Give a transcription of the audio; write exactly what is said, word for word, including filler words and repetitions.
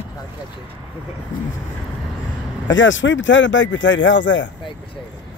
Try to catch it. I got a sweet potato and baked potato. How's that? Baked potato.